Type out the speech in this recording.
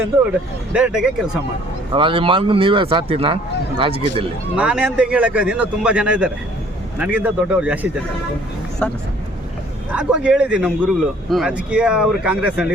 ಎಂದು ಡೈರೆಕ್ಟಾಗಿ ಕೆಲಸ ಮಾಡಿ. ಅಲ್ಲ, ನಿಮ್ಮ ನೀವೇ ಸಾಥಿನ ರಾಜಕೀಯದಲ್ಲಿ? ನಾನೇ ಅಂತ ಹೆಂಗೆ ಹೇಳಕ್ಕಾಗ? ಇನ್ನೂ ತುಂಬ ಜನ ಇದ್ದಾರೆ, ನನಗಿಂತ ದೊಡ್ಡವರು ಜಾಸ್ತಿ ಜನ. ಸರ್. ಹಾಕೋಗಿ ಹೇಳಿದ್ದೀನಿ ನಮ್ಮ ಗುರುಗಳು ರಾಜಕೀಯ ಅವರು ಕಾಂಗ್ರೆಸ್ನಲ್ಲಿ.